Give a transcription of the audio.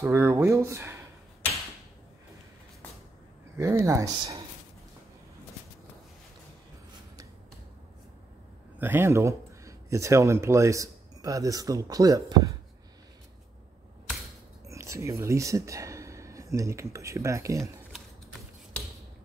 The rear wheels, very nice. The handle is held in place by this little clip. So you release it, and then you can push it back in.